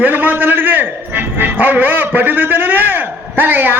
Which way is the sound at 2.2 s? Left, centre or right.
Right.